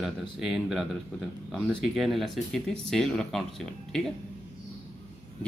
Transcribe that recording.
Brothers को। तो हमने इसकी क्या एनालिसिस की थी, सेल और अकाउंट रिसीवेबल, ठीक है।